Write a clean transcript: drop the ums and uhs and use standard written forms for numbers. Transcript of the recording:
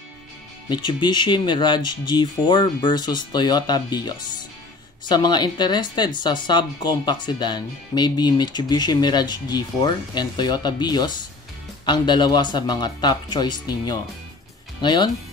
Mitsubishi Mirage G4 versus Toyota Vios. Sa mga interested sa subcompact sedan, maybe Mitsubishi Mirage G4 and Toyota Vios ang dalawa sa mga top choice ninyo. Ngayon,